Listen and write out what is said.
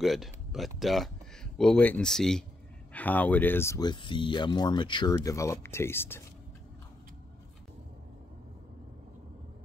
Good, but we'll wait and see how it is with the more mature, developed taste.